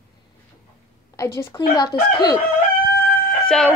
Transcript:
I just cleaned out this coop. So